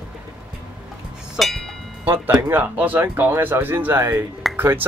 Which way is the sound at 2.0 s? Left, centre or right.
Right.